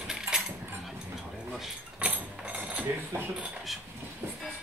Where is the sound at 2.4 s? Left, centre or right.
Right.